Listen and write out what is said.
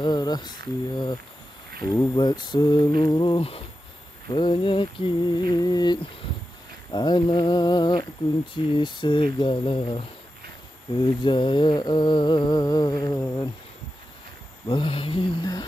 Rahsia ubat seluruh penyakit. Anak kunci segala kejayaan. Baginda.